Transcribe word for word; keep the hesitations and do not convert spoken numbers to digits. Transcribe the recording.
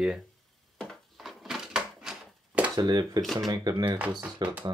ये चलिए फिर से मैं करने की कोशिश करता हूँ।